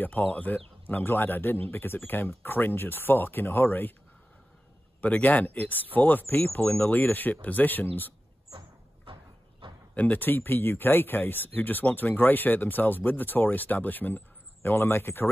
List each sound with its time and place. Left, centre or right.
0.0 s speech: left
5.0 s speech: left
9.9 s speech: left